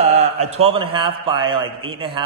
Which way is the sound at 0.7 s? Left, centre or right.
Centre.